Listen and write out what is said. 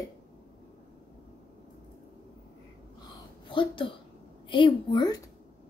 What the? A word?